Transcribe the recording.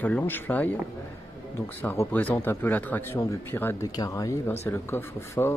Loungefly, donc ça représente un peu l'attraction du Pirate des Caraïbes, hein, c'est le coffre-fort.